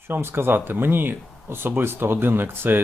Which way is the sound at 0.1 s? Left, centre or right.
Right.